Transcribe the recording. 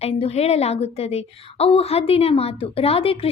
ಎಂದು ಹೇಳಲಾಗುತ್ತದೆ. ಅವು ಹದ್ದಿನ ಮಾತು. ರಾಧೆ.